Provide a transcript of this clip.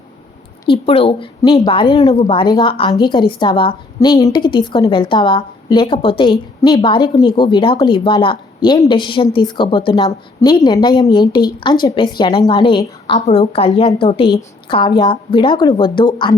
ఇప్పుడు నీ భార్యను నువ్వు భార్యగా అంగీకరిస్తావా? నీ ఇంటికి తీసుకొని వెళ్తావా? లేకపోతే నీ భార్యకు నీకు విడాకులు ఇవ్వాలా? ఏం డెసిషన్ తీసుకోబోతున్నావు? నీ నిర్ణయం ఏంటి అని చెప్పేసి అనగానే అప్పుడు కళ్యాణ్ తోటి కావ్య విడాకులు వద్దు.